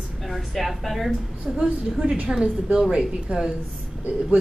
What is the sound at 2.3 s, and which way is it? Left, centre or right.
Speech, right.